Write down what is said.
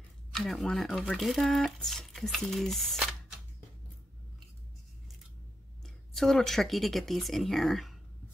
I don't want to overdo that because these, it's a little tricky to get these in here.